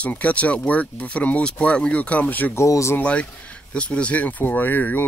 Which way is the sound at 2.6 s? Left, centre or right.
Left.